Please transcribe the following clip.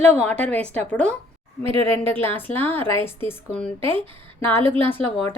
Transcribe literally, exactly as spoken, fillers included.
Water వేసేటప్పుడు మీరు రెండు గ్లాసుల రైస్ తీసుకుంటే నాలుగు గ్లాసుల వాటర్.